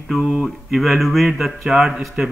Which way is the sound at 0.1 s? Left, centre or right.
Centre.